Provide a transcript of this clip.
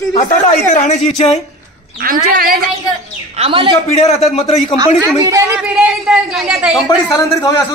आता का इथे राहण्याची इच्छा आहे? आमची आम्हाला तुमच्या पिढ्या राहतात, मात्र ही कंपनी तुम्ही पिढ्याने पिढ्या इथं गेल्यात आहे. कंपनी स्थलांतरित व्हावी असं.